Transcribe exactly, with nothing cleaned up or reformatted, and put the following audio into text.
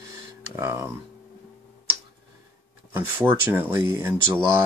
Um, unfortunately, in July.